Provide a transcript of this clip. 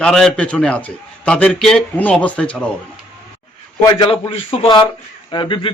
কারা এর পেছনে আছে, তাদেরকে কোনো অবস্থায় ছাড়া হবে না। খোয়াই জেলা পুলিশ সুপার বিবৃতি।